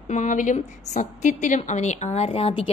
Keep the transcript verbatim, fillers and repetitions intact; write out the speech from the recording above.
ആത്മാവിലും സത്യത്തിലും അവനെ ആരാധിക്കണം.